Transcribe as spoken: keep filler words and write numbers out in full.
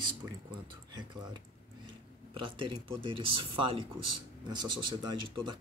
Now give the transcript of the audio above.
Por enquanto, é claro. Para terem poderes fálicos nessa sociedade toda.